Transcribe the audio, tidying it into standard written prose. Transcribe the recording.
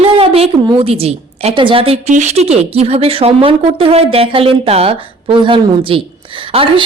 আবেগ মোদিজি। একটা জাতির কৃষ্টিকে কিভাবে সম্মান করতে হয় দেখালেন তা প্রধানমন্ত্রী। 28।